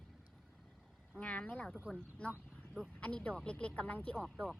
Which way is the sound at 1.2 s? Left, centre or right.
Centre.